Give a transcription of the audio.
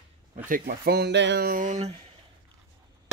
I'm gonna take my phone down.